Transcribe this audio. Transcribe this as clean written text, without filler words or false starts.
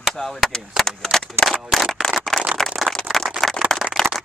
Solid games today, guys. Good solid game.